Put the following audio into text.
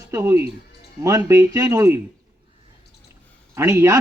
होईल, मन बेचैन होईल. आणि या.